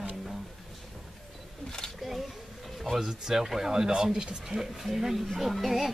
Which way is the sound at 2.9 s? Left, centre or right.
Centre.